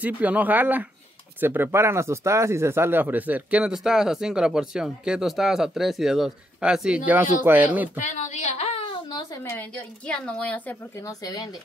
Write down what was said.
Principio no jala, se preparan las tostadas y se sale a ofrecer. ¿Quieren tostadas a 5 la porción? ¿Quieren tostadas a 3 y de 2? Ah, sí, llevan su cuadernito. Usted no diga, ah, no se me vendió, ya no voy a hacer porque no se vende.